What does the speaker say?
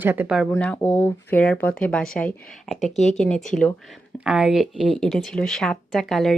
বোঝাতে পারবো না। ও ফেরার পথে বাসায় একটা কেক এনেছিল, আর এনেছিল 7টা কালার।